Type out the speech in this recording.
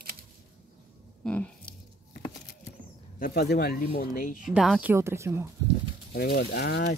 Dá pra fazer uma limonade. Dá aqui outra aqui, amor. Ah,